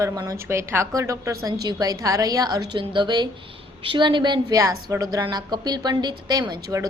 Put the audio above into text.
મનોજભાઈ Thakar, doctor સંજીવભાઈ Dharaiya, Arjun Dave, શિવાનીબેન વ્યાસ, વડોદરાના કપિલ પંડિત તેમજ વડોદરા.